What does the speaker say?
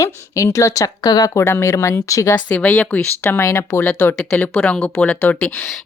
ఇంట్లో చక్కగా కూడా మీరు మంచిగా శివయ్యకు ఇష్టమైన పూలతోటి, తెలుపు రంగు పూలతోటి.